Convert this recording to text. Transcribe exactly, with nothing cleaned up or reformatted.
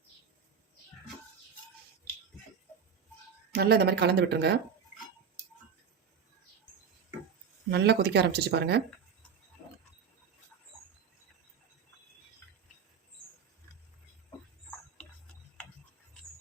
நல்லா இந்த மாதிரி கலந்து விட்டுருங்க. நல்லா கொதிக்க ஆரம்பிச்சிருச்சு பாருங்கள்.